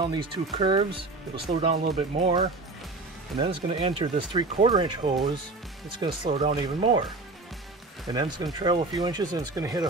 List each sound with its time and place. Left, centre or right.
0.0 s speech: centre
8.1 s speech: centre